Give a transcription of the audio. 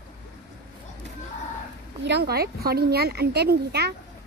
이런 걸 버리면 안 됩니다.